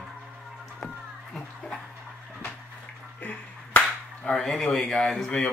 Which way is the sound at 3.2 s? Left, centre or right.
Left.